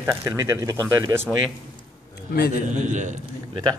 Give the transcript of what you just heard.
تحت ال medial epicondyle يبقى اسمه إيه؟ Medial. اللي تحت.